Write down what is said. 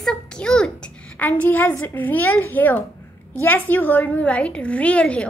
So cute! And she has real hair. Yes, you heard me right, real hair.